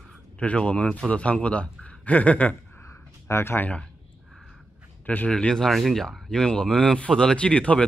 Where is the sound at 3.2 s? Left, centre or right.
Left.